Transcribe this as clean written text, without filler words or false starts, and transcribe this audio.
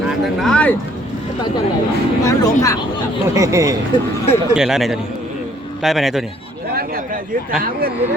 จังได ไปจังได มันหลงทาง ใหญ่ไล่ไหนตัวนี้ ไล่ไปไหนตัวนี้ ยืนถามเงินอยู่